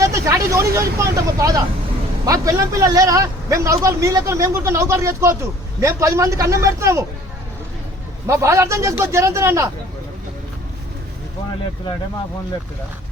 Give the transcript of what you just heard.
Shortage ఓని చేసుకోవాలంట మా బాధ. మాకు పిల్లం పిల్లలు లేరా? మేము నౌకలు మీ లెక్కలు మేము కూడా నౌకలు చేసుకోవచ్చు. మేము 10 మందికి అన్నం పెడుతున్నాము. మా బాధ అర్థం చేసుకోవచ్చు జరంతనన్న. మీ ఫోన్ లేపుతున్నాడే, మా ఫోన్ లేపుతుడా.